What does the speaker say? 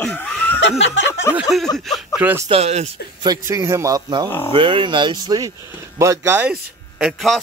Krista is fixing him up now very nicely. But guys, it costs.